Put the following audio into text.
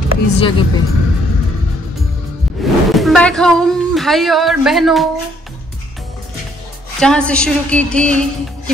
इस जगह पे। बैक होम भाई और बहनों, जहाँ से शुरू की थी।